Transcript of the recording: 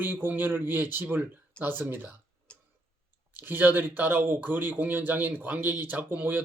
공연을 위해 집을 나섭니다. 기자들이 따라오고 거리 공연장인 관객이 자꾸 모여.